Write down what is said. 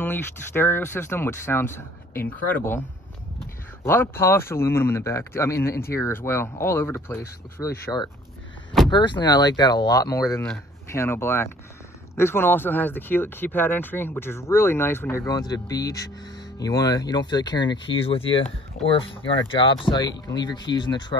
Unleashed stereo system, which sounds incredible. A lot of polished aluminum in the back, I mean in the interior as well, all over the place. Looks really sharp. Personally, I like that a lot more than the piano black. This one also has the keypad entry, which is really nice when you're going to the beach and you don't feel like carrying your keys with you, or if you're on a job site, you can leave your keys in the truck.